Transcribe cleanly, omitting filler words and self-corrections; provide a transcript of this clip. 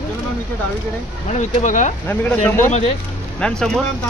Madam, इथे डावीकडे. Madam, इथे बघा. मॅम, इकडे समोर. सेंटरमध्ये. मॅम, समोर.